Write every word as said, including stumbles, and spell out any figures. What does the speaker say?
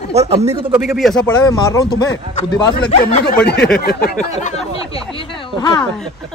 और अम्मी को तो कभी कभी ऐसा पड़ा है, मैं मार रहा हूँ तुम्हें, तो दीवार से लगती है अम्मी को पड़ी है। हाँ।